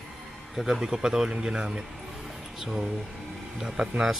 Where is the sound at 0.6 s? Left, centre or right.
Centre.